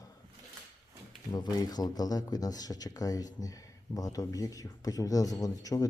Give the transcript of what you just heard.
Ми виїхали далеко і нас ще чекають багато об'єктів. Потім людина дзвонить, що ви